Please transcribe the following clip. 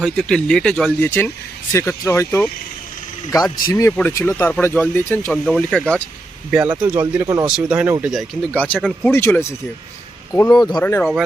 হয়তো একটু লেটে জল দিয়েছেন, সেক্ষেত্রে হয়তো গাছ ঝিমিয়ে পড়েছিল, তারপরে জল দিয়েছেন। চন্দ্রমল্লিকা গাছ বেলাতেও জল দিলে কোনো অসুবিধা হয় না, উঠে যায়। কিন্তু গাছে এখন কুঁড়ি চলে এসেছে, কোনো ধরনের অবহেলা।